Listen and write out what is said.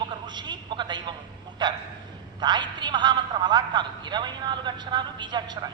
ఒక ఋషి, ఒక దైవము ఉంటారు. గాయత్రి మహామంత్రం అలా కాదు, 24 అక్షరాలు బీజాక్షరాలు.